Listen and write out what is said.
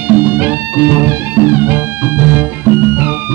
(no speech)